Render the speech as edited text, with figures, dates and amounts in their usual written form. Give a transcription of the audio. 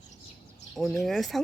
오늘.